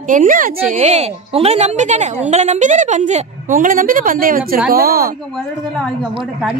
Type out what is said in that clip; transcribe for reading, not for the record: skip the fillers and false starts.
என்ன ஆச்சு? உங்களை நம்பி தானே பந்தயம் வச்சிருக்கோம். உதடுகள்லாம் வலிக்கும் போட்டு கடி.